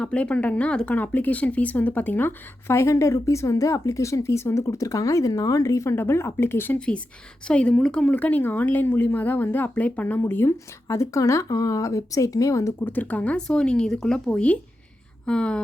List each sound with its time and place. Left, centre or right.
0.0 s speech: centre
0.9 s speech: left
2.6 s speech: left
5.8 s a woman's voice: left
6.7 s speech: centre
8.1 s speech: left
10.8 s speech: left
12.8 s speech: left